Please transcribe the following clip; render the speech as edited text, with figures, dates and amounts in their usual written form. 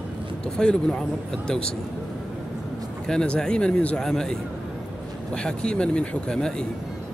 طفيل بن عمرو الدوسي كان زعيما من زعمائهم وحكيما من حكمائهم.